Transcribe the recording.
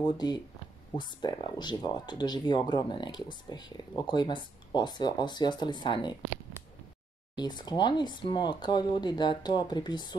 Ljudi uspeva u životu, doživi ogromne neke uspehe o kojima svi ostali sanjaju. I skloni smo kao ljudi da to pripisujemo.